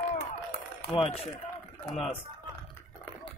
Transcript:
Матча у нас.